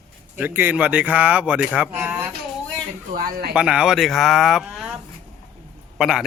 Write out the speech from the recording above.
เจ๊กินสวัสดีครับสวัสดีครับ เป็นตัวอะไร ป้าหนาสวัสดีครับ ป้าหนา